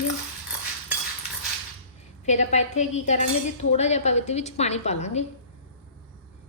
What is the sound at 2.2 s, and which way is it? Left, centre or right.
A woman's voice, centre.